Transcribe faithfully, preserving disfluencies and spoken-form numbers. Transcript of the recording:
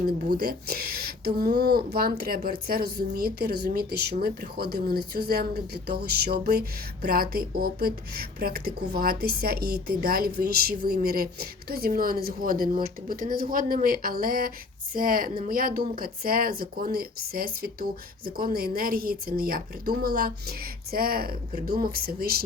Не буде. Тому вам треба це розуміти, розуміти, що ми приходимо на цю землю для того, щоб брати опит, практикуватися і йти далі в інші виміри. Хто зі мною не згоден, можете бути незгодними, але це не моя думка, це закони Всесвіту, закони енергії, це не я придумала, це придумав Всевишній.